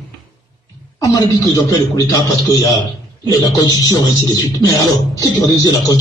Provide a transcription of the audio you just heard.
On m'a dit qu'ils ont fait le coup d'État parce qu'il y a la Constitution, ainsi de suite. Mais alors, ceux qui ont révisé la Constitution,